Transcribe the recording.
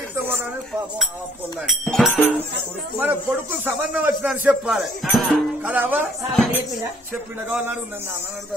పాపం ఆ పొల్లని మన కొడుకు సంబంధం వచ్చిందని చెప్పాలి కదా. చెప్పిండ కావాలన్నాడు నన్ను అన్న.